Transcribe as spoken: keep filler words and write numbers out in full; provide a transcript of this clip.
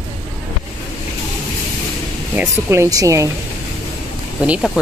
E a suculentinha aí. Bonita a cor.